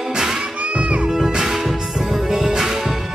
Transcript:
So there.